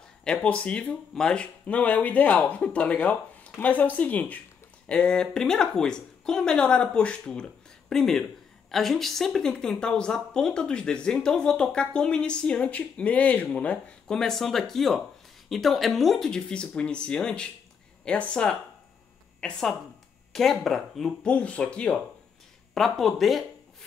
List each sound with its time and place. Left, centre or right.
0.2 s speech: centre
21.3 s speech: centre
22.8 s speech: centre